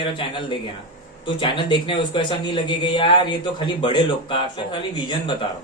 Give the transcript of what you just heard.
मेरा चैनल देखे ना, तो चैनल देखने में उसको ऐसा नहीं लगेगा यार ये तो खाली बड़े लोग का, खाली विजन बता रहा हूँ।